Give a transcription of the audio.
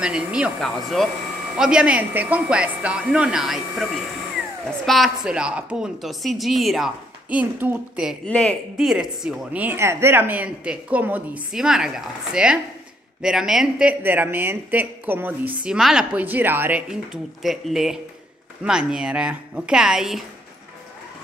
Nel mio caso, ovviamente con questa non hai problemi. La spazzola appunto si gira in tutte le direzioni, è veramente comodissima ragazze, veramente veramente comodissima, la puoi girare in tutte le maniere, ok?